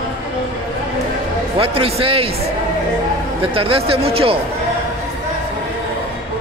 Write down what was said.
4 y 6. Te tardaste mucho.